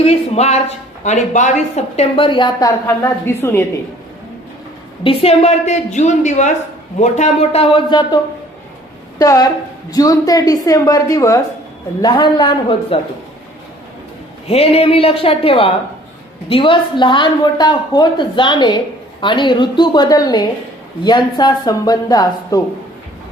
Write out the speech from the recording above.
23 मार्च आणि 22 सप्टेंबर या तारखांना दिसून येते. डिसेंबर ते जून दिवस मोठा मोठा होत जातो, तर जून ते डिसेंबर दिवस लहान लहान होत जातो. हे नेहमी लक्षात ठेवा, दिवस लहान मोठा होत जाणे आणि ऋतू बदलणे यांचा संबंध असतो.